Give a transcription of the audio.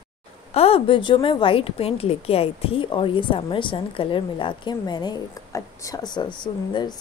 अब जो मैं वाइट पेंट लेके आई थी और ये summer sun colour मिला के मैंने एक अच्छा सा सुंदर।